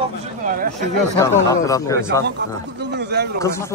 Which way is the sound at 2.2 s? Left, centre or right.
Right.